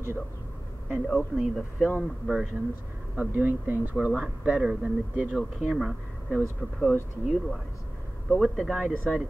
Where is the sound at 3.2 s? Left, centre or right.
Right.